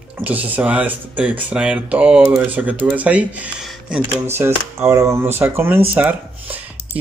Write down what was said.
Entonces se va a extraer todo eso que tú ves ahí. Entonces ahora vamos a comenzar.